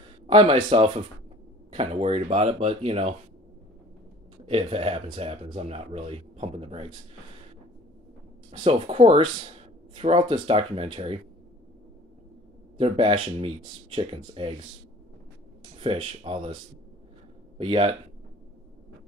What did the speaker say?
I myself have kind of worried about it, but, you know, if it happens, it happens. I'm not really pumping the brakes. So, of course, throughout this documentary, they're bashing meats, chickens, eggs, fish, all this. But yet,